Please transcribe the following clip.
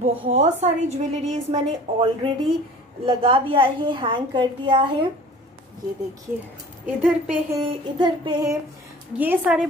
बहुत सारी ज्वेलरीज मैंने ऑलरेडी लगा दिया है, हैंग कर दिया है। ये देखिए इधर पे है, इधर पे है, ये सारे।